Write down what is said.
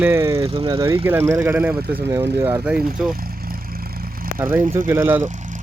ಸುಮ್ಮನೆ ಅದು ಅರಿಕಿಲ್ಲ, ಮೇಲ್ಗಡೆನೇ ಬರುತ್ತೆ ಸುಮ್ಮನೆ. ಒಂದು ಅರ್ಧ ಇಂಚು, ಅರ್ಧ ಇಂಚು ಕೀಳಲ್ಲ ಅದು.